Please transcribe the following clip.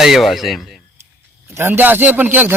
એવા છે એમ. ધંધા છે પણ ક્યાંક.